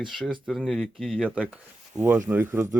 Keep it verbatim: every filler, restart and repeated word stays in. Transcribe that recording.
Шестерні, які я так уважно їх роздивився.